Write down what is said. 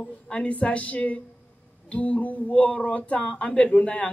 Ani sachet 5, 6, 10, an bɛ don n'a ye.